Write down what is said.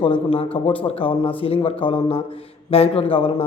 కావాలనుకున్నా, cupboards work కావాలన్నా, ceiling work కావాలన్నా, బ్యాంక్ లోన్ కావాలన్నా.